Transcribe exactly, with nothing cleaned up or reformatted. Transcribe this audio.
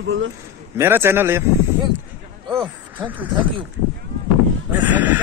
मेरा चैनल है। Oh, thank you, thank you.